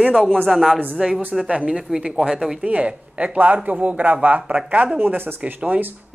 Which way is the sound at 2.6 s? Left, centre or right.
Right.